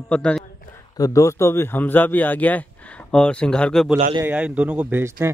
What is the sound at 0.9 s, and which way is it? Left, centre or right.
Speech, left.